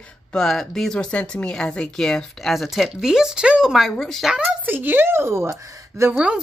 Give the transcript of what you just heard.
But these were sent to me as a gift, as a tip. These two, my shout out to you. The runes.